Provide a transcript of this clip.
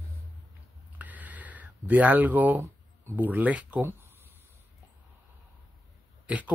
De algo burlesco. Es